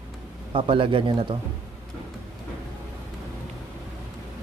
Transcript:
Papalagan nyo na to.